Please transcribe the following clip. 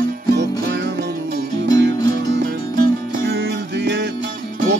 Koklayan olur bir tanem. Gül diye.